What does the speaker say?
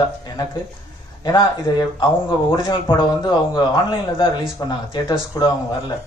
எனக்கு. ஏன்னா இது அவங்க ஒரிஜினல் படம் வந்து அவங்க ஆன்லைனில் தான் ரிலீஸ் பண்ணாங்க, தியேட்டர்ஸ் கூட அவங்க வரல.